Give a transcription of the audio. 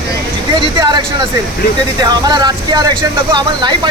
जिथे जिथे आरक्षण असेल तिथे तिथे. आम्हाला राजकीय आरक्षण नको, आम्हाला नाही.